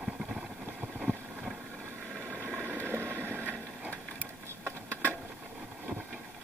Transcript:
(no speech)